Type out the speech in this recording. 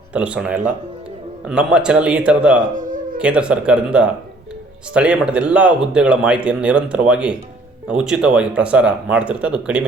ತಲುಪಿಸೋಣ ಎಲ್ಲ. ನಮ್ಮ ಚಾನಲ್ ಈ ಥರದ ಕೇಂದ್ರ ಸರ್ಕಾರದಿಂದ ಸ್ಥಳೀಯ ಮಟ್ಟದ ಎಲ್ಲ ಹುದ್ದೆಗಳ ಮಾಹಿತಿಯನ್ನು ನಿರಂತರವಾಗಿ ಉಚಿತವಾಗಿ ಪ್ರಸಾರ ಮಾಡ್ತಿರುತ್ತೆ. ಅದು ಕಡಿಮೆ.